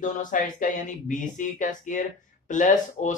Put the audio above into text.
दोनों साइड्स का, यानी BC का स्क्वायर प्लस OC।